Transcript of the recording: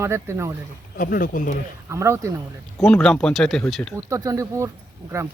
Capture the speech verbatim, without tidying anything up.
আমাদের তৃণমূলেরই। আপনারা কোন দলের? আমরাও তৃণমূলের। কোন গ্রাম পঞ্চায়েতে হয়েছে এটা? উত্তর চণ্ডীপুর গ্রাম।